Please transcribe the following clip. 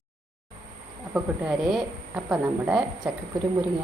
അപ്പോൾ കൂട്ടുകാരെ, അപ്പം നമ്മുടെ ചക്കക്കുരു മുരിങ്ങ.